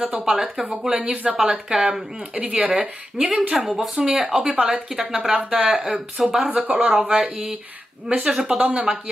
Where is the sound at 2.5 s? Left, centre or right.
Right.